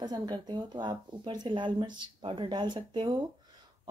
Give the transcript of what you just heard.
पसंद करते हो तो आप ऊपर से लाल मिर्च पाउडर डाल सकते हो।